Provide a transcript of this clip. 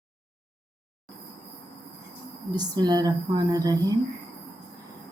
বিসমিল্লাহির রহমানির রহিম।